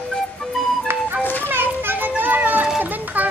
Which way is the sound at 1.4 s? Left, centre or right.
Right.